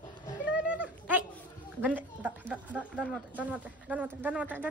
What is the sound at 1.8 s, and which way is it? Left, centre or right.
Speech, centre.